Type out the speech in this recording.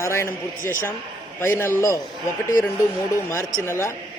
పారాయణం పూర్తి చేశాం. పై నెలలో 1, 2, 3 మార్చి నెల.